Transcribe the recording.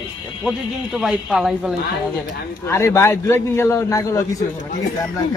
প্রতিদিন তো ভাই পালাই পালাই খেলা যাবে। আরে ভাই, দু একদিন গেল না গেল কিছু হলো না, ঠিক আছে? আমরা।